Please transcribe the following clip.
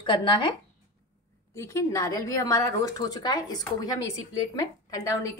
करना है। देखिए नारियल भी हमारा रोस्ट हो चुका है। इसको भी हम इसी प्लेट में ठंडा होने के